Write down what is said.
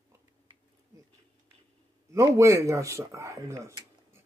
No way it got.